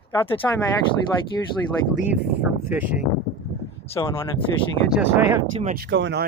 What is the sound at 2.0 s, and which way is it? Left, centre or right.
Speech, centre.